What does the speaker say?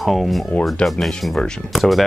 Home or Dubnation version. So with that